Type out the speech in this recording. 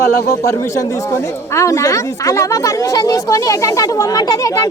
వాళ్ళ పర్మిషన్ తీసుకొని. అవునా? వాళ్ళ అవ్వ పర్మిషన్ తీసుకొని ఎటంటే అటు పొమ్మంటది, ఎటంటే.